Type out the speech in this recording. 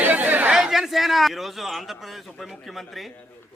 జై జనసేన. ఈరోజు ఆంధ్రప్రదేశ్ ఉప ముఖ్యమంత్రి